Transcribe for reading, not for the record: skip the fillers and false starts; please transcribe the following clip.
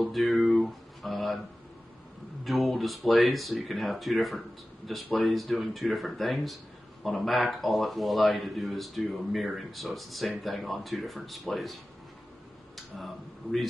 Do dual displays, so you can have two different displays doing two different things. On a Mac, all it will allow you to do is do a mirroring, so it's the same thing on two different displays.